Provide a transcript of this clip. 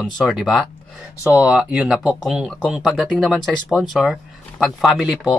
Sponsor, di ba? So, yun na po. Kung pagdating naman sa sponsor, pag family po,